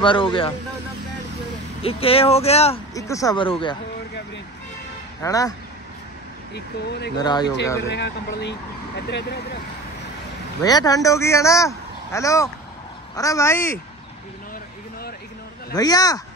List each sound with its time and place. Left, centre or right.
0.0 s speech: centre
1.8 s speech: centre
5.2 s speech: centre
6.5 s speech: left
7.2 s speech: centre
7.9 s speech: left
10.6 s speech: centre
15.7 s speech: centre